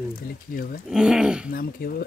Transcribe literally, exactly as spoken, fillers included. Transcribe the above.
তাহলে কি হবে, নাম কি হবে?